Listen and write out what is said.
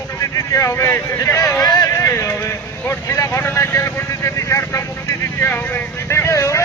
মুক্তি দিতে হবে। দিতে হবে, দিতে হবে। কোটশিলা ঘটনায় জেলবন্দিদের নিঃশর্ত মুক্তি দিতে হবে। দিতে হবে।